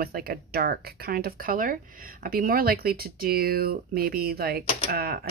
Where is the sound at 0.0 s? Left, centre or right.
Right.